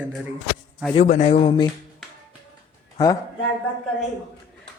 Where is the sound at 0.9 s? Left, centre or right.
Left.